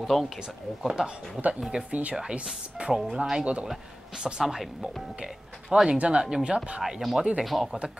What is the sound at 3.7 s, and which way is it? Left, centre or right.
Speech, centre.